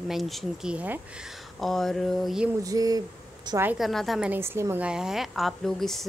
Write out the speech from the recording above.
Mention की है और ये मुझे ट्राई करना था, मैंने इसलिए मंगाया है। आप लोग इस